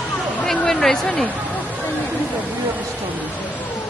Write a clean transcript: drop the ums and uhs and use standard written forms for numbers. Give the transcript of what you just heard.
Penguin रहेछ नि।